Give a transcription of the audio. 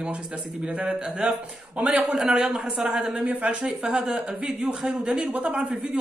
مانشستر سيتي بثلاث أهداف. ومن يقول أن رياض محرز صراحة لم يفعل شيء فهذا الفيديو خير دليل. وطبعا في الفيديو.